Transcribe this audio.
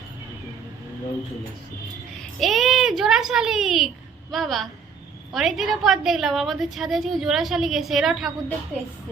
এ জোড়া শালিক, বাবা অনেকদিনের পর দেখলাম আমাদের ছাদে আজকে জোড়া শালিক এসে, এরাও ঠাকুর দেখতে এসছে।